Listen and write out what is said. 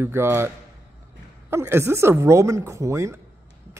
You got, is this a Roman coin?